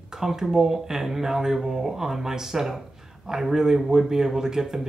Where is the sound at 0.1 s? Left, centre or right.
Centre.